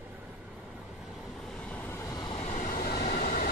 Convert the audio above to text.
(no speech)